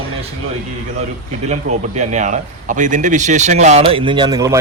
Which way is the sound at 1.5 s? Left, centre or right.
Right.